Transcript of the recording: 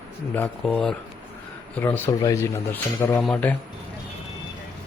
ડાકોર રણછોડરાયજીના દર્શન કરવા માટે.